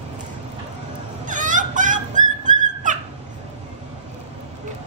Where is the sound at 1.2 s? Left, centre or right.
Right.